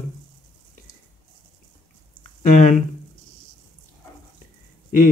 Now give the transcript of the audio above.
And A.